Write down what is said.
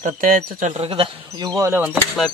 பிரத்யேகிச்சு சொல்றதுக்கு இவ்வோல வந்து.